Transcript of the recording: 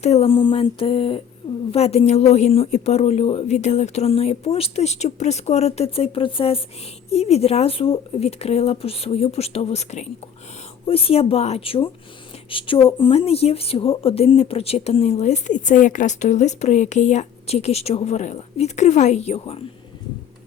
Моменти введення логіну і паролю від електронної пошти, щоб прискорити цей процес, і відразу відкрила свою поштову скриньку. Ось я бачу, що у мене є всього один непрочитаний лист, і це якраз той лист, про який я тільки що говорила. Відкриваю його.